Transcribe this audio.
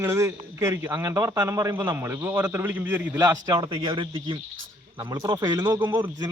നിങ്ങൾ കയറിക്കും, അങ്ങനത്തെ വർത്താനം പറയുമ്പോൾ നമ്മളിപ്പോൾ ഓരോരുത്തർ വിളിക്കുമ്പോൾ വിചാരിക്കും ഇത് ലാസ്റ്റ് അവിടത്തേക്ക് അവരെത്തിക്കും. നമ്മൾ പ്രൊഫൈൽ നോക്കുമ്പോൾ ഒറിജിനൽ.